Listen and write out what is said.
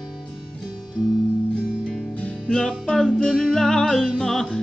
La paz del alma.